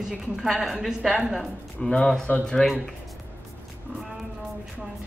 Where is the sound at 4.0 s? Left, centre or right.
Centre.